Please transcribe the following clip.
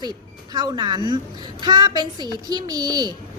10 เท่านั้น ถ้าเป็นสีที่มี